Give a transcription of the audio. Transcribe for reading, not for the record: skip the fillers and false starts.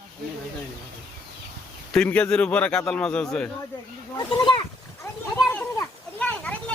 3 কেজির উপরে কাতল মাছ আছে।